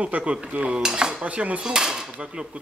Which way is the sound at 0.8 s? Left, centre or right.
Right.